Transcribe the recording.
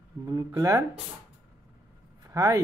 Blue colour 5.